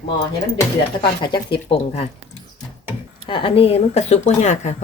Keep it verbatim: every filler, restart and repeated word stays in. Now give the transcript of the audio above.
หม้อให้มันเดือดๆซะก่อนค่ะจั่งสิปรุงค่ะ ค่ะ อันนี้มันก็สุกบ่ยากค่ะ